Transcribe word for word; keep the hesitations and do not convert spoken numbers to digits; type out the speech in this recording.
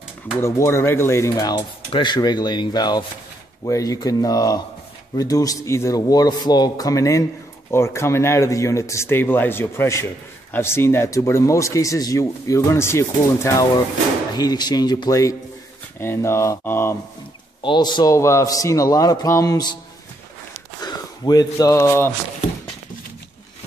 With a water regulating valve, pressure regulating valve, where you can uh, reduce either the water flow coming in or coming out of the unit to stabilize your pressure. I've seen that too, but in most cases you, you're gonna see a cooling tower, a heat exchanger plate, and uh, um, also I've seen a lot of problems with uh,